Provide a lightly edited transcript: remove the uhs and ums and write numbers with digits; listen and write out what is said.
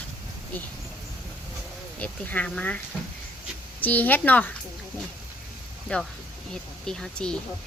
นี่ เห็ดตี้หามา จี่เห็ดเนาะ นี่ ดอกเห็ดตี้เฮาจี่